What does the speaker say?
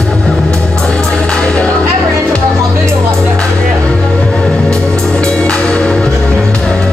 Don't ever interrupt my video like that again.